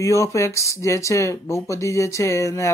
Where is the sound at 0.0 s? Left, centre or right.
Left.